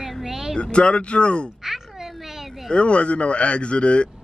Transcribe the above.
Tell the truth. It wasn't no accident.